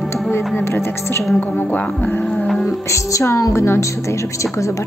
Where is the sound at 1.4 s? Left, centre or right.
Left.